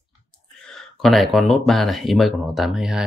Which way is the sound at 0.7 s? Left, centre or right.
Centre.